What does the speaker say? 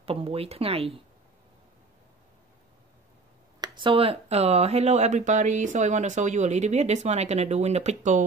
6ថ្ងៃ។ So hello everybody. So I want to show you a little bit. This one I gonna do in the Pico.